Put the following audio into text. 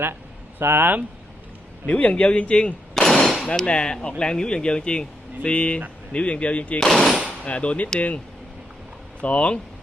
ละสาม นิ้วอย่างเดียวจริง ๆ นั่นแหละออกแรงนิ้วอย่างเดียวจริงๆสี่นิ้วอย่างเดียวจริงๆโดนนิดนึง สอง